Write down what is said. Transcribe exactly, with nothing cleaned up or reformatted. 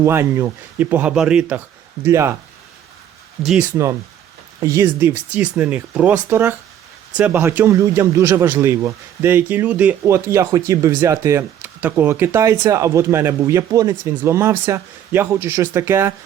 І по габаритах для дійсно їзди в стіснених просторах. Це багатьом людям дуже важливо. Деякі люди, от я хотів би взяти такого китайця, а от в мене був японець, він зламався. Я хочу щось таке.